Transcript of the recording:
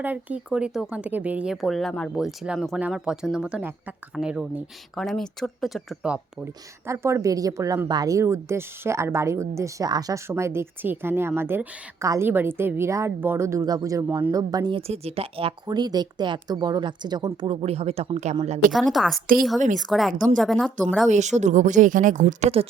আর কি করি, তো ওখান থেকে বেরিয়ে পড়লাম। আর বলছিলাম ওখানে আমার পছন্দ মতন একটা কানেরও নেই, কারণ আমি ছোট্ট ছোট্ট টপ পরি। তারপর বেরিয়ে পড়লাম বাড়ির উদ্দেশ্যে। আর বাড়ির উদ্দেশ্যে আসার সময় দেখছি এখানে আমাদের কালীবাড়িতে বিরাট বড় দুর্গাপুজোর মণ্ডপ বানিয়েছে, যেটা এখনই দেখতে এত বড় লাগছে, যখন পুরোপুরি হবে তখন কেমন লাগবে। এখানে তো আসতেই হবে, মিস করা একদম যাবে না। তোমরাও এসো দুর্গাপুজো এখানে ঘুরতে। তো।